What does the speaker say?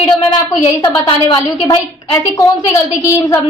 Video में मैं आपको यही सब बताने वाली हूँ कि भाई ऐसी कौन सी गलती की इन सब।